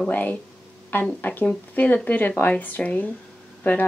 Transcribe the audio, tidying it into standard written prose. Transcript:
Away, and I can feel a bit of eyestrain, but